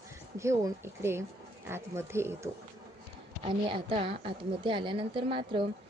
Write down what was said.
घेऊन इकडे आतमध्ये येतो आणि आता आतमध्ये आल्यानंतर मात्र.